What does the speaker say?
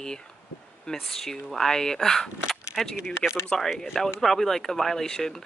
Missed you. I had to give you a gift. I'm sorry. That was probably like a violation.